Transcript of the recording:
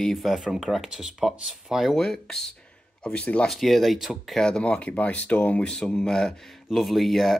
From Caractacus Potts Fireworks. Obviously last year they took the market by storm with some lovely